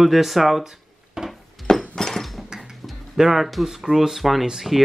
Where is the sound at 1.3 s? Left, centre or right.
Centre.